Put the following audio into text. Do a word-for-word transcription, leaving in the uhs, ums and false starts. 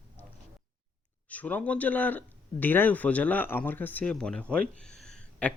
সুনামগঞ্জ জেলার দিরাই উপজেলা আমার কাছে মনে হয়। এক।